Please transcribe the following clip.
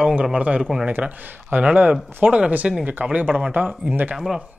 ஆகுங்கிற மாதிரி தான் இருக்கும்னு நினைக்கிறேன். அதனால் ஃபோட்டோகிராஃபி சைடு நீங்கள் கவலையப்பட மாட்டான். இந்த கேமரா.